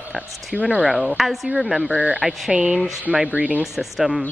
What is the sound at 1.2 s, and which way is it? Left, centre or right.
Speech, centre.